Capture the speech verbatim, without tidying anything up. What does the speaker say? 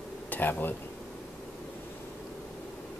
Tablet.